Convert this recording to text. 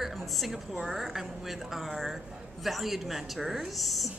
I'm in Singapore. I'm with our valued mentors.